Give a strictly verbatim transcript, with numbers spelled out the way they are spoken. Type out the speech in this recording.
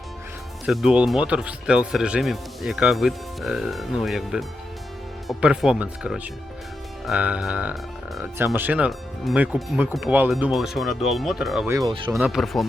Це Dual Motor в стелс режимі, яка вид, е, ну, якби, перформанс, коротше. Е, Ця машина, ми, куп- ми купували, думали, що вона Dual Motor, а виявилося, що вона перформанс.